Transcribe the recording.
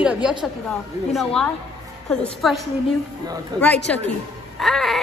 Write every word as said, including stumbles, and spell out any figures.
Up your Chucky doll. You know why? Because it's freshly new. No, right, Chucky? All right.